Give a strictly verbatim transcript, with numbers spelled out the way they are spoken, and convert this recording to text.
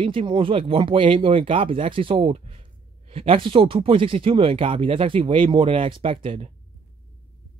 Dream Team only sold like one point eight million copies. Actually sold, actually sold two point six two million copies. That's actually way more than I expected.